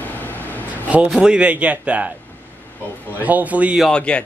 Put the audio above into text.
Hopefully they get that. Hopefully. Hopefully you all get